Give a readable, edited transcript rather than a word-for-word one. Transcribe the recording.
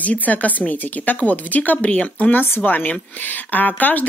Косметики. Так вот, в декабре у нас с вами каждый